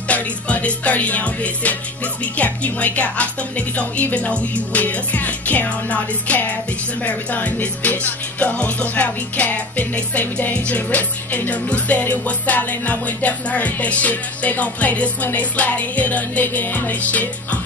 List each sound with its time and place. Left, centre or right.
0.1 s music: centre
2.3 s a woman's voice: centre
7.1 s music: centre